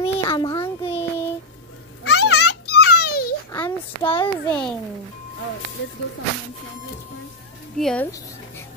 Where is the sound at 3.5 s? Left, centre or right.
Centre.